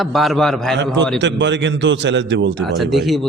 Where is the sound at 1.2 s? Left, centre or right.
Right.